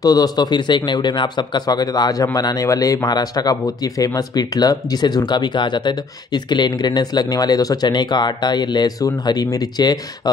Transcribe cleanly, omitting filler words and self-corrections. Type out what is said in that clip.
तो दोस्तों फिर से एक नए वीडियो में आप सबका स्वागत है। तो आज हम बनाने वाले महाराष्ट्र का बहुत ही फेमस पिठलं, जिसे झुणका भी कहा जाता है। तो इसके लिए इंग्रेडिएंट्स लगने वाले दोस्तों चने का आटा, ये लहसुन, हरी मिर्चें,